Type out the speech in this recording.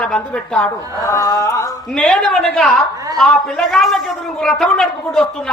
బంధు పెట్టాడు. నేను అనగా ఆ పిల్లగాళ్ళకి ఎదురు రథము నడుపుకుంటూ వస్తున్నా.